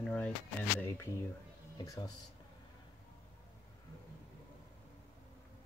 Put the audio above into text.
Right and the APU exhaust.